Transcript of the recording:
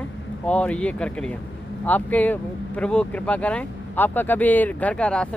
और ये करकरियाँ। आपके प्रभु कृपा करें, आपका कभी घर का राशन।